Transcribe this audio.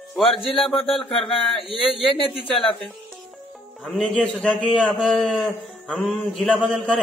और जिला बदल करना ये नीति चलाते। हमने ये सोचा कि अब हम जिला बदल करें।